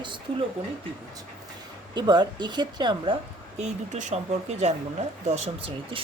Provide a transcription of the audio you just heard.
স্থূলকোণী ত্রিভুজ। এবার এক্ষেত্রে আমরা এই দুটো সম্পর্কে জানবো না, দশম শ্রেণীতে।